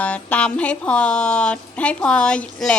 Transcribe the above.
ตำให้พอแหล